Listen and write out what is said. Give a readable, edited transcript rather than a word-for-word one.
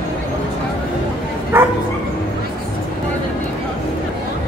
(no speech)